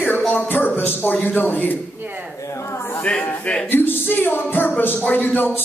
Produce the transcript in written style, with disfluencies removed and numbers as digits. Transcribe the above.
Hear on purpose or you don't hear. Yeah. That's it. That's it. You see on purpose or you don't.